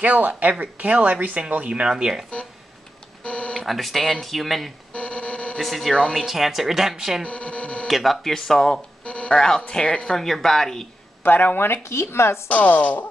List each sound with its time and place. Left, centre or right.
0.0 s speech: right
1.7 s speech: centre
3.3 s a sound: left
3.6 s speech: centre
4.9 s dog: left
5.6 s speech: centre
7.2 s speech: left
7.9 s speech: centre
9.0 s speech: left
10.1 s speech: centre
11.2 s speech: left
11.8 s speech: left
12.4 s speech: left